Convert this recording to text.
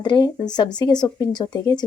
ಆದರೆ ಸಬ್ಸಿಗೆ ಸೊಪ್ಪಿನ ಜೊತೆಗೆ.